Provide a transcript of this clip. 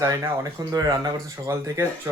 জানি না, অনেকক্ষণ ধরে রান্না করছে সকাল থেকে।